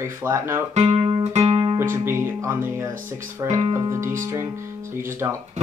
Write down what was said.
Flat note, which would be on the 6th fret of the D string, so you just don't.